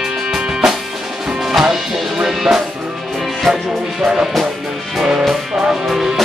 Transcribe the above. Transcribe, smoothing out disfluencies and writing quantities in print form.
I can remember when schedules and appointments were followed.